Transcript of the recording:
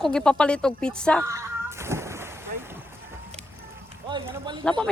Ko gipapalit og pizza. Napa.